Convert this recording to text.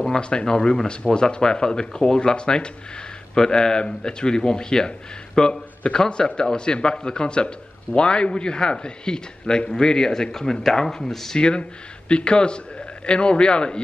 Last night in our room, and I suppose that's why I felt a bit cold last night, but it's really warm here. But the concept that I was saying, back to the concept, why would you have heat like radiators like coming down from the ceiling? Because in all reality,